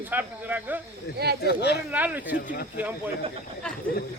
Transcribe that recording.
சாப்பிட்டுக்கிறாங்க. ஒரு நாள் சிரிச்சு ஏன் போயிட்டாங்க.